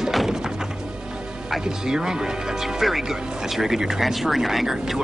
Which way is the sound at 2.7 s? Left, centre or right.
Centre.